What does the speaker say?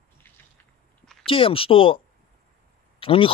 Тем, что у них